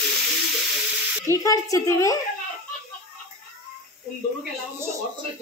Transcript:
কি খাচ্ছ তুমি?